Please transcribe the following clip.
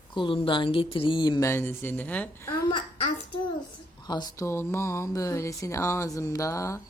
Kolundan getir yiyeyim ben de seni. He? Ama hasta olsun. Hasta olmam, böyle seni ağzımda.